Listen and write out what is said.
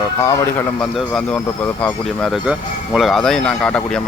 காவடிகளும் வந்து வந்து கொண்டிருப்பதை பார்க்கக்கூடிய மாதிரி இருக்குது. உங்களுக்கு அதையும் நான் காட்டக்கூடிய.